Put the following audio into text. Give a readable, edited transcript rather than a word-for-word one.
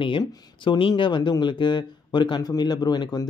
So நீங்கள் வந்து உங்களுக்கு ஒரு கன்ஃபார்ம் இல்லை ப்ரோ, எனக்கு வந்து.